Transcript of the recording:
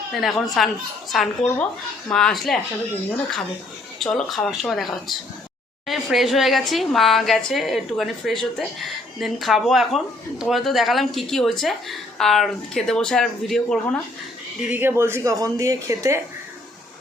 দেন এখন স্নান স্নান করবো, মা আসলে একসাথে তিনজনে খাবো। চলো খাওয়ার সময় দেখা হচ্ছে। আমি ফ্রেশ হয়ে গেছি, মা গেছে একটুখানি ফ্রেশ হতে, দেন খাবো এখন। তোমাদের তো দেখালাম কী কী হয়েছে, আর খেতে বসে আর ভিডিও করবো না। দিদিকে বলছি কখন দিয়ে খেতে।